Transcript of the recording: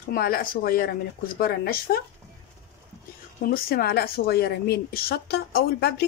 ومعلقة صغيرة من الكزبرة الناشفة، ونص معلقة صغيرة من الشطة أو البابريكا.